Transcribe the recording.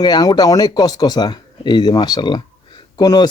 এই আঙুরটা অনেক কসকসা, এই যে মাশাআল্লাহ, কোনো।